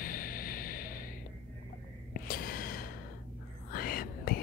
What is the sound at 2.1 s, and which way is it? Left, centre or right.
Gasp, left.